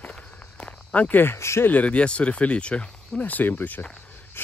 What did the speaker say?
Anche scegliere di essere felice non è semplice.